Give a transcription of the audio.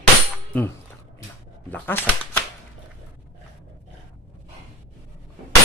Lakas ah.